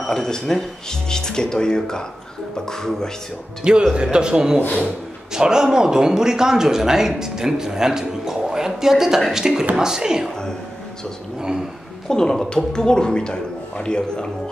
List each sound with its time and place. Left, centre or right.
0.0 s a man's voice: centre
3.9 s speech: centre
4.6 s speech: left
5.3 s speech: centre
12.1 s a man's voice: centre